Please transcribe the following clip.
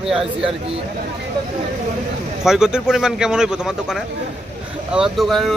আমি আইছি আর কি। ক্ষয়ক্ষতির পরিমাণ কেমন হইব তোমার দোকানে? আমার দোকানের।